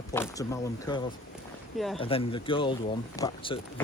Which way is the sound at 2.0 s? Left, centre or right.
Centre.